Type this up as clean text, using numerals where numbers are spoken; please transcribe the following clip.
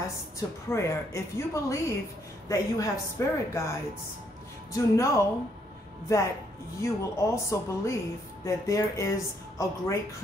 To prayer. If you believe that you have spirit guides, do know that you will also believe that there is a great